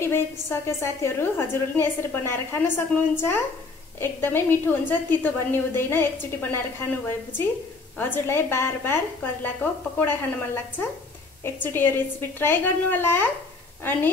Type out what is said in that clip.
भइसक्यो साथीहरू, हजुरहरूले पनि यसरी बनाएर खान सक्नुहुन्छ। एकदमै मिठो हुन्छ, तितो भन्ने हुँदैन। एकचोटि बनाएर खानु भएपछि हजुरलाई बार बार करेलाको पकौडा खान मन लाग्छ। एकचोटि यो रेसिपी ट्राई गर्नुहोला। अनि।